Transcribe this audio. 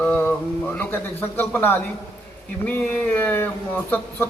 डोक्यात एक संकल्पना आली की मी स्वतः.